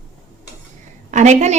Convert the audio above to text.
আর এখানে।